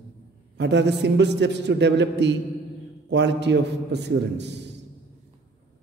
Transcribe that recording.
What are the simple steps to develop the quality of perseverance?